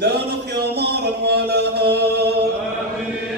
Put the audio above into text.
ܥܕܢܘܟ ܝܐ ܡܪܢ ܘܐܠܗܢ.